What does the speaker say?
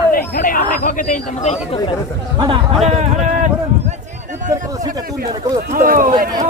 खड़े आपणे खोके ते तो मते की तो। हटा, हटा, हटा।